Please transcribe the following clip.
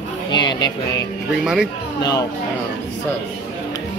Yeah, definitely. You bring money? No. Oh, sucks.